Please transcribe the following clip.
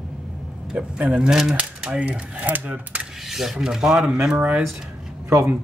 Yep, and then I had the from the bottom memorized, 12 and